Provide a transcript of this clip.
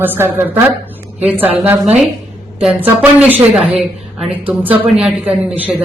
नमस्कार करतात, हे चालणार नाही. त्यांचा पण निषेध आहे आणि तुमचा पण या ठिकाणी निषेध.